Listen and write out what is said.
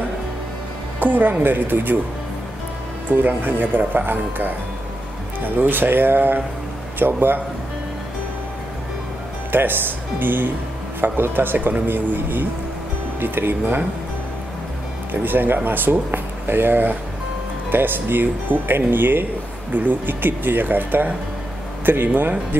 Kurang dari 7, kurang hanya berapa angka. Lalu saya coba tes di Fakultas Ekonomi UII, diterima, tapi saya nggak masuk. Saya tes di UNY, dulu IKIP Yogyakarta, terima.